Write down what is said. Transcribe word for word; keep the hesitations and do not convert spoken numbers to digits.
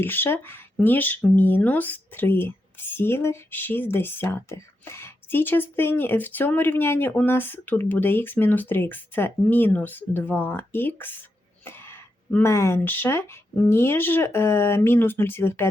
Більше, ніж мінус три цілих шість десятих. В цій частині, в цьому рівнянні у нас тут буде х мінус три х, це мінус два х менше, ніж е, мінус нуль цілих п'ять.